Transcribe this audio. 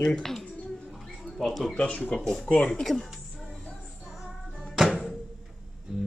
Pattogtassuk a popcorn. Igen.